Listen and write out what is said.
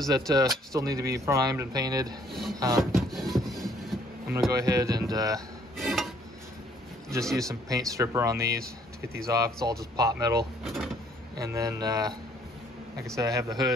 That still need to be primed and painted. I'm gonna go ahead and just use some paint stripper on these to get these off. It's all just pot metal. And then, like I said, I have the hood.